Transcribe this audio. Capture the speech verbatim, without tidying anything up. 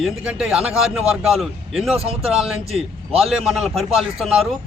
ఎందుకంటే అణగారిన వర్గాలు ఎన్నో సంవత్సరాల నుంచి వాళ్ళే మనల్ని పరిపాలిస్తున్నారు.